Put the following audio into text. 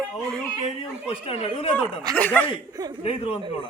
ಅವನು UKG, ಒಂದು first standard. ಇವನೇ ದೊಡ್ಡ. ಜೈ ಜೈ ಧ್ರುವಂತ್ ಗೌಡ.